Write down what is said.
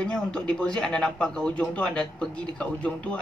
Untuk deposit, anda nampak kat ujung tu, anda pergi dekat ujung tu.